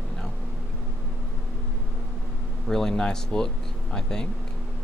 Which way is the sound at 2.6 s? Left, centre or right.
Centre.